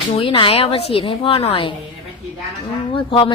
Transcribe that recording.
หนูอยู่ไหนเอามาฉีดให้พ่อหน่อย โอ้ยพ่อมา